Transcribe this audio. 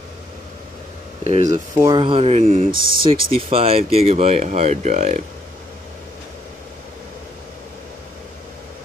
There's a 465 gigabyte hard drive.